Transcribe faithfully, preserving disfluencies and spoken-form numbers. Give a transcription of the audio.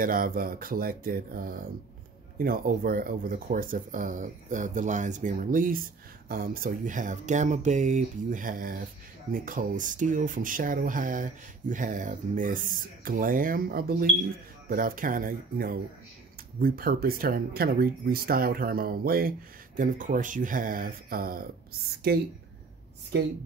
That I've uh, collected, um, you know, over over the course of uh, uh, the lines being released. Um, so you have Gamma Babe, you have Nicole Steele from Shadow High, you have Miss Glam, I believe, but I've kind of, you know, repurposed her and kind of re- restyled her in my own way. Then, of course, you have uh, Skate, Skate.